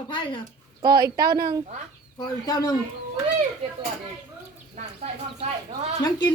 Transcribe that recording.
ไพ่ค่ะ ก่ออีกเต้าหนึ่ง ก็อีกเจ้าหนึ่ง ยังกิน